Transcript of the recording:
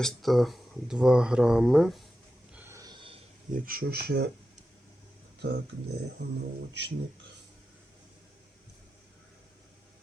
302 грами. Якщо ще так, де його наочник?